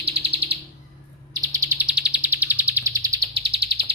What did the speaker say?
(no speech)